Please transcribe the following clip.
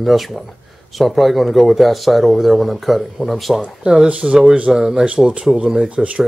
This one. So I'm probably going to go with that side over there when I'm cutting, when I'm sawing. Now this is always a nice little tool to make the straight.